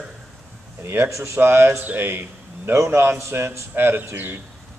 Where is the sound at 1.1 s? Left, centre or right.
Right.